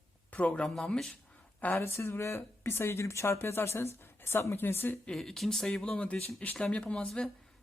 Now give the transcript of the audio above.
programlanmış. Eğer siz buraya bir sayı girip çarpı yazarsanız hesap makinesi ikinci sayıyı bulamadığı için işlem yapamaz ve